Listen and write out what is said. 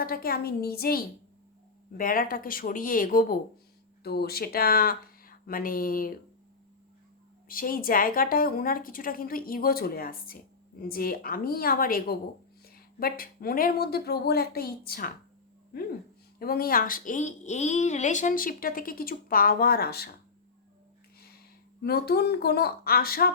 রাস্তাটাকে আমি নিজেই বেড়াটাকে সরিয়ে এগোবো, তো সেটা মানে সেই জায়গাটায় ওনার কিছুটা কিন্তু ইগো চলে আসছে যে আমি আবার এগোবো, বাট মনের মধ্যে প্রবল একটা ইচ্ছা, এবং এই রিলেশনশিপটা থেকে কিছু পাওয়ার আশা, নতুন কোনো আশা।